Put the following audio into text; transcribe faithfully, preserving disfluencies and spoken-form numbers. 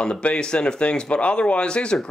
On the bass end of things, but otherwise these are